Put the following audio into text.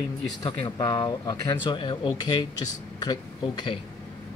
It's talking about cancel and OK. Just click OK.